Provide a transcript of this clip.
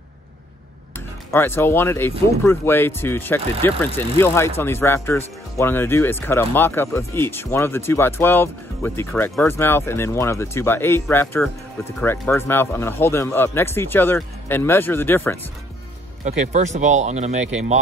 All right, so I wanted a foolproof way to check the difference in heel heights on these rafters. What I'm gonna do is cut a mock-up of each, one of the 2x12 with the correct bird's mouth, and then one of the 2x8 rafter with the correct bird's mouth. I'm gonna hold them up next to each other and measure the difference. Okay, first of all, I'm gonna make a mock.